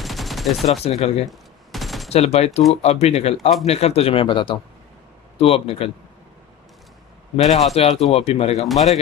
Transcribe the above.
इस तरफ से निकल गए। चल भाई तू अब भी निकल, अब निकल तुझे मैं बताता हूँ, तू अब निकल मेरे हाथों यार, तू अब भी मरेगा, मरेगा।